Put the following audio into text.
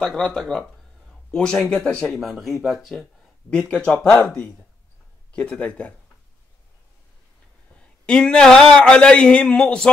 Takror takror o'shanga tashlayman, g'iybatchi betga chopar deydi. Ketida aytadi. Innaha alayhim.